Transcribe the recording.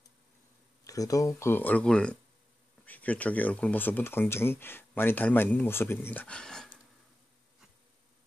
그래도 그 얼굴, 피규어 쪽의 얼굴 모습은 굉장히 많이 닮아있는 모습입니다.